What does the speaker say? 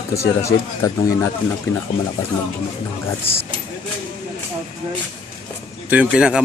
Kasi Rashid, tanungin natin ang pinakamalakas magbunot ng guts. Ito yung pinaka